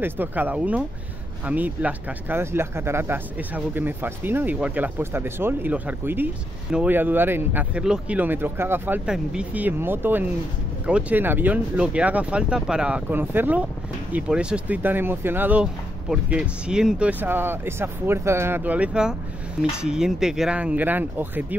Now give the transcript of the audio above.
Esto es cada uno. A mí las cascadas y las cataratas es algo que me fascina, igual que las puestas de sol y los arcoíris. No voy a dudar en hacer los kilómetros que haga falta en bici, en moto, en coche, en avión, lo que haga falta para conocerlo. Y por eso estoy tan emocionado, porque siento esa fuerza de la naturaleza. Mi siguiente gran, gran objetivo.